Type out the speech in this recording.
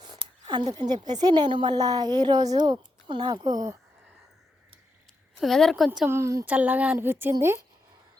అందుకని చెప్పేసి నేను మళ్ళా ఈరోజు నాకు వెదర్ కొంచెం చల్లగా అనిపించింది.